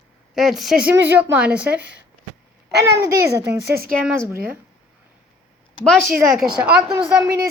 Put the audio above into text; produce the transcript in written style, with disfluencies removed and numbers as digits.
Evet, sesimiz yok maalesef. Önemli değil zaten. Ses gelmez buraya. Başlayacağız arkadaşlar. Aklımızdan bir